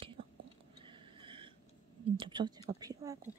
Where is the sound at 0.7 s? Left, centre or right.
Centre.